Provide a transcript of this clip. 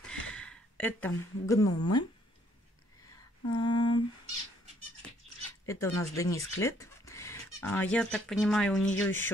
Это гномы. Это у нас Денис Клет. Я так понимаю, у нее еще